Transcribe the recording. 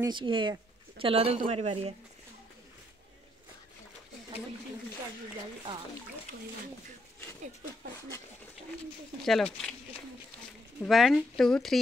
ये है। चलो अतुल तुम्हारी बारी है। चलो 1 2 3।